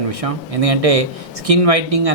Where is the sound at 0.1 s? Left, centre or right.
Right.